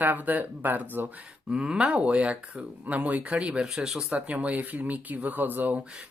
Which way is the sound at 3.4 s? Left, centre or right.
Centre.